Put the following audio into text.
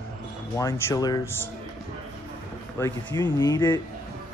Wine chillers. Like if you need it,